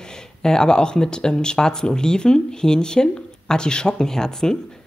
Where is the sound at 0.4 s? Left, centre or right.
Centre.